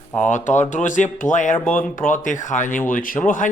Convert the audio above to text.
Отож, друзі, Playermoon проти Хані. Чому?